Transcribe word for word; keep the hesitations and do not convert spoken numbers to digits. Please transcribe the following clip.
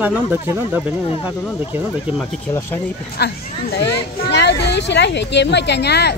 Nó được nó được bên này, nó được nó được mà cái kia là sai đi. À, đấy, nhau đi xí lại huệ chế mới cho nhá.